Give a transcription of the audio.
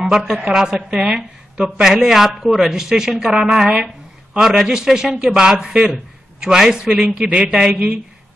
तक करा सकते हैं। तो पहले आपको रजिस्ट्रेशन कराना है और रजिस्ट्रेशन के बाद फिर चॉइस फिलिंग की डेट आएगी।